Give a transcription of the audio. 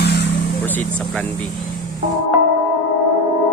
Proceed sa plan B.